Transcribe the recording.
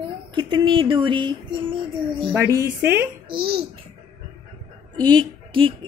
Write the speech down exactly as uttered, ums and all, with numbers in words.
कितनी दूरी? कितनी दूरी? बड़ी से ईख। ईख की।